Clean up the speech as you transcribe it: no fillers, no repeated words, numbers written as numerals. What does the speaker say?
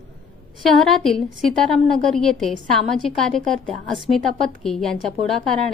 शहरातील सीतारामनगर येथे सामाजिक कार्यकर्त्या अस्मिता पत्की यांच्या पुढाकाराने.